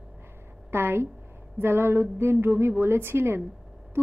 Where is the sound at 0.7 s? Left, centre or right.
Right.